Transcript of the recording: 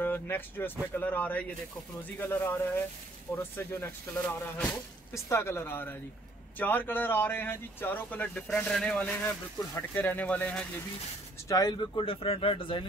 Next जो इसमें colour आ रहा है ये देखो फिरोजी कलर आ रहा है, और उससे जो नेक्स्ट कलर आ रहा है वो पिस्ता कलर आ रहा है जी। चार कलर आ रहे हैं जी, चारों कलर डिफरेंट रहने वाले हैं, बिल्कुल हटके रहने वाले हैं। ये भी स्टाइल बिल्कुल डिफरेंट है, डिजाइनिंग।